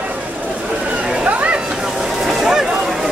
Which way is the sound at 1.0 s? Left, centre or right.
Right.